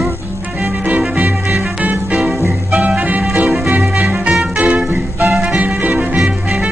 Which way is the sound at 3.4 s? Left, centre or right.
Centre.